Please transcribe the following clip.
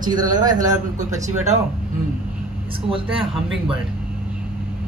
की तरह लग रहा है, ऐसा लग रहा है कोई पक्षी बैठा हो। इसको बोलते हैं हमिंग बर्ड।